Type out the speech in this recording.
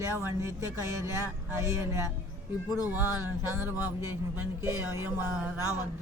వాడిని ఎత్తే కయ్యలే అయ్యలే. ఇప్పుడు వాళ్ళు చంద్రబాబు చేసిన పనికి ఏమో రావద్దు.